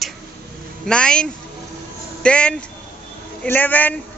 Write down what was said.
9, 10, 11.